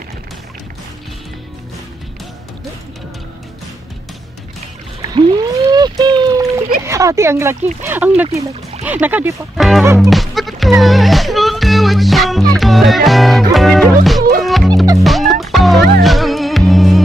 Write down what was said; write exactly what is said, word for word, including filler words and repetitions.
Ate, ang laki. Ang laki, laki. Nakadipa.